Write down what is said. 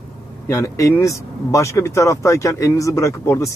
Yani eliniz başka bir taraftayken elinizi bırakıp orada.